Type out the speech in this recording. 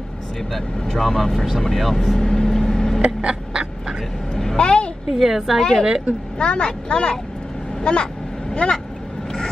Save that drama for somebody else. Hey. Yes, I get it. Mama, Mama, Mama, Mama.